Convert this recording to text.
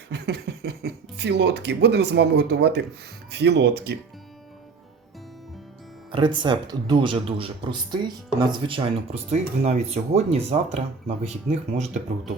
Філотки. Будемо з вами готувати філотки. Рецепт дуже-дуже простий, надзвичайно простий. Ви навіть сьогодні, завтра на вихідних можете приготувати.